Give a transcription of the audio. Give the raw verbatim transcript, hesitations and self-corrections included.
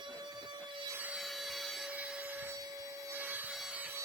(no speech)